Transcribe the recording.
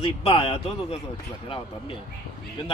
Sí, vaya, todo eso es exagerado también.